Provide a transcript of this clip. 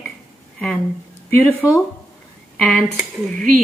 And beautiful and real.